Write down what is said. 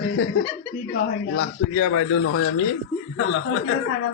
লাখটকীয়া বাইদেউ নহয় আমি।